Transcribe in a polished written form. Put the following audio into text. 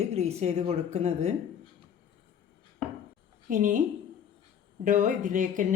Greece ചെയ്ത് കൊടുക്കുന്നത്. ഇനി ഡോ ഇതിലേക്ക് തന്നെ.